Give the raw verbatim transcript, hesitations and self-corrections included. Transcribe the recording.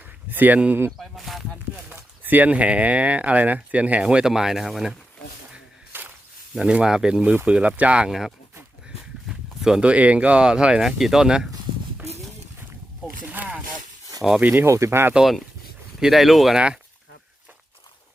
เซียน ไปมามาทันเพื่อนแล้ว เซียนแหอะไรนะเซียนแหห้วยตะไม้นะครับวันนี้ตอนนี้มาเป็นมือปืนรับจ้างนะครับ ส่วนตัวเองก็เท่าไหร่นะกี่ต้นนะ ปีนี้หกสิบห้าครับ อ๋อปีนี้หกสิบห้าต้นที่ได้ลูกอะนะ ครับ